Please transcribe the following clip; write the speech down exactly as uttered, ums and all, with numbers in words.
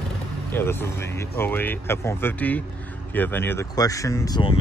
Yeah, this is the oh eight F one fifty. If you have any other questions, let me